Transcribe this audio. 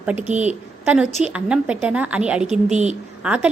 అప్పటికి తనొచ్చి అన్నం పెట్టనా అని అడిగింది. ఆకలి.